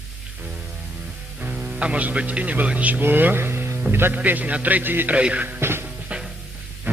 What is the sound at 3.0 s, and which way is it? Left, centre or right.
Speech, right.